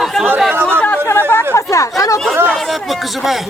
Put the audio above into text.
Arkana bakma sen. Sen otur. Bakma kızım ha.